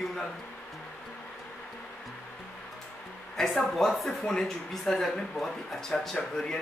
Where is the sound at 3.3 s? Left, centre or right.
Centre.